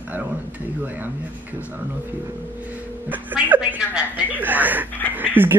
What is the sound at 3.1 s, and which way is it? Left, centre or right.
Music, right.